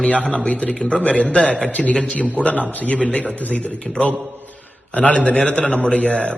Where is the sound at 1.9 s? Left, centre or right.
Left.